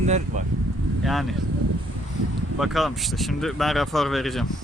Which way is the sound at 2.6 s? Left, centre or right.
Centre.